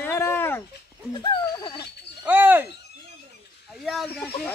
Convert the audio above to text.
Eran. Oi.